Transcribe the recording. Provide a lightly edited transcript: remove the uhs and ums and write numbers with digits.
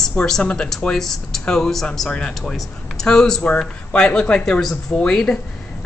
Where some of the toes, I'm sorry, not toys, toes were, why it looked like there was a void.